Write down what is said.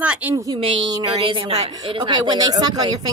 Not inhumane or anything like that. Okay, when they suck on your